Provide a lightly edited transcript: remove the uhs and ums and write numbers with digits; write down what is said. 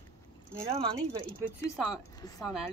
Mais là, à un moment donné, il peut-tu s'en aller?